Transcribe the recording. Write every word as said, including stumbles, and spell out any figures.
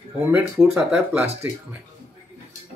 Homemade foods आता है plastic में।